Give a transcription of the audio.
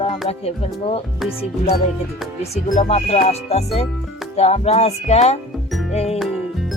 আমরা খেয়ে ফেলবো, বিচিগুলো রেখে দিব। বিচিগুলো মাত্র আসতেছে। তো আমরা আজকে এই